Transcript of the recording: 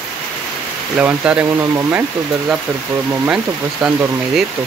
Levantar en unos momentos, ¿verdad? Pero por el momento pues están dormiditos.